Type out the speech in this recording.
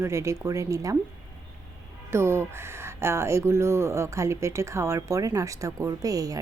Ready করে নিলাম। তো এগুলো খালি পেটে খাওয়ার পরে নাস্তা করবে এই আর।